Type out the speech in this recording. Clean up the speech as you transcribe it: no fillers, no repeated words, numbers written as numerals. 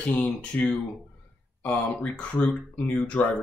Keen to recruit new drivers.